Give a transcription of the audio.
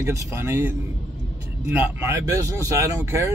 It's funny. Not my business. I don't care.